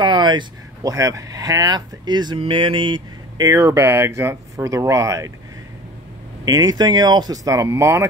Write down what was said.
Size will have half as many airbags for the ride. Anything else, it's not a monocoque.